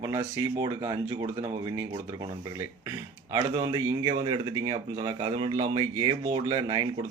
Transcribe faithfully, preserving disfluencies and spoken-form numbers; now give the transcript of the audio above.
அப்படின்னா சி போர்டுக்கு அஞ்சு கொடுத்து நம்ம வின்னிங் கொடுத்துருக்கோம் நண்பர்களே. அடுத்து வந்து இங்கே வந்து எடுத்துட்டீங்க அப்படின்னு சொன்னால், அது மட்டும் இல்லாமல் ஏ போர்டில் நைன் கொடுத்து.